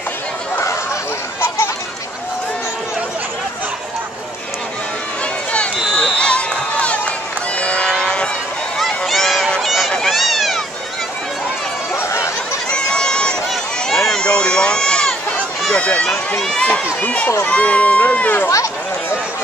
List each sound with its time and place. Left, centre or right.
5.9 s run: centre
7.9 s a sound: centre
8.7 s a sound: centre
9.6 s run: centre
12.7 s run: centre
13.5 s run: centre
14.2 s baby cry: centre
15.7 s run: left
17.5 s speech: left